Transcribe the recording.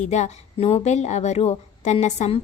Nobel ಅವರು ತನ್ನ.